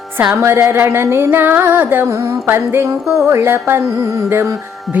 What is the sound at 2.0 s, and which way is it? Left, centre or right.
Music, right.